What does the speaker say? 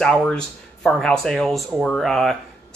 Sours, farmhouse ales, or